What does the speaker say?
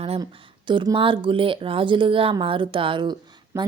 దుర్మార్గులే రాజులుగా మారుతారు.